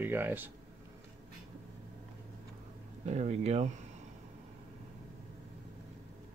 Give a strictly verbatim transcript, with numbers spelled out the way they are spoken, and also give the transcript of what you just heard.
You guys. There we go.